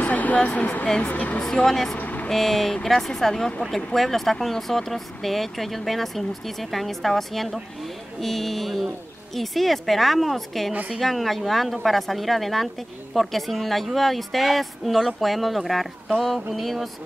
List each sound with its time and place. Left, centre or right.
0.0 s a sound: left
1.0 s speech: left
1.4 s speech: centre
2.0 s vehicle: left
2.2 s speech: centre